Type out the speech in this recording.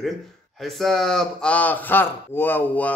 حساب آخر وهو.